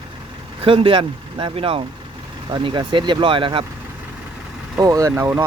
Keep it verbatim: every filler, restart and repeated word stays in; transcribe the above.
เครื่องเดือนนะพี่น้อง ตอนนี้ก็เสร็จเรียบร้อยแล้วครับ โอ้เอิญเอาเนาะ